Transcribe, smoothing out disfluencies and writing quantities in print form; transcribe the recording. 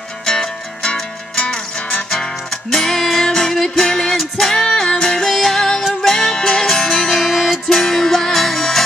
Man, we were killing time. We were young and reckless. We needed to rewind.